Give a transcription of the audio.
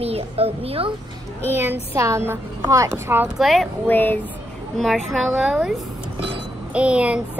Oatmeal and some hot chocolate with marshmallows and